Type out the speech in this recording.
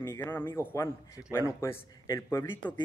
Mi gran amigo Juan. Sí, claro. Bueno, pues el pueblito tiene